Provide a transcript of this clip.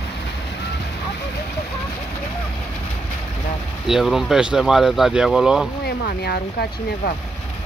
Da. E vreun pește mare, tati, acolo? Nu e, mami, a aruncat cineva.